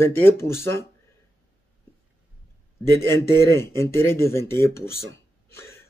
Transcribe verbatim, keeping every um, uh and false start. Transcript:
vingt et un pour cent de intérêt, intérêt de vingt et un pour cent.